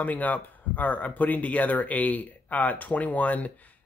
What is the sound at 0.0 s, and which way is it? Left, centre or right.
Speech, left.